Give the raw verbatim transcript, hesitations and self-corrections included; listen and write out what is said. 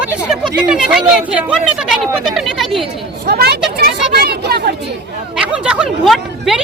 প্রতিশ্রুতি প্রত্যেকটা নেতাই দিয়েছে, কোন নেতা দেয়নি? প্রত্যেকটা নেতাই দিয়েছে। সবাই তো চায়, সবাই করছে। এখন যখন ভোট বেরিয়ে।